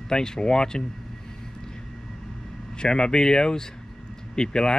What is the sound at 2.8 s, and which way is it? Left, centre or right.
Speech, left.